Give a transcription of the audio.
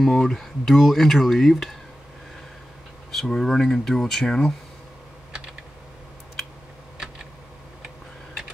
Mode dual interleaved. So we're running in dual channel.